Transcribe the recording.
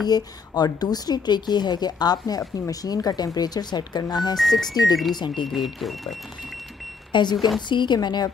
और दूसरी ट्रिक ये है कि आपने अपनी मशीन का टेम्परेचर सेट करना है 60 डिग्री सेंटीग्रेड के ऊपर। As you can see कि मैंने।